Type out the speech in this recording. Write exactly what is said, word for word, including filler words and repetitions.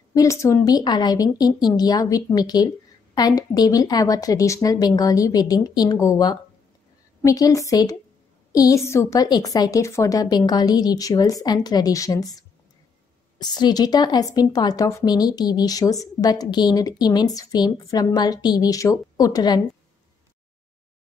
Will soon be arriving in India with Mikhail and they will have a traditional Bengali wedding in Goa. Mikhail said he is super excited for the Bengali rituals and traditions. Srijita has been part of many T V shows but gained immense fame from her T V show Uttaran.